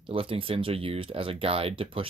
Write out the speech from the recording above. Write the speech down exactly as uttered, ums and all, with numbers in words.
The lifting fins are used as a guide to push